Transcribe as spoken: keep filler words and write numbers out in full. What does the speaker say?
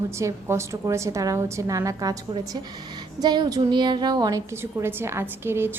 হচ্ছে কষ্ট করেছে, তারা হচ্ছে নানা কাজ করেছে। যাই হোক, জুনিয়ররাও অনেক কিছু করেছে। আজকের এই।